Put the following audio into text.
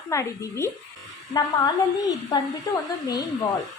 ಮಾಡಿದ್ದೀವಿ. ನಮ್ಮ ಹಾಲಲ್ಲಿ ಇದು ಬಂದ್ಬಿಟ್ಟು ಒಂದು ಮೇನ್ ವಾಲ್.